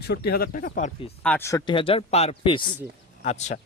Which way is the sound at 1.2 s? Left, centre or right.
Centre.